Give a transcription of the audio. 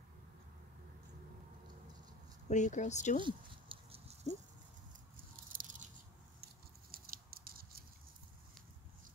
What are you girls doing?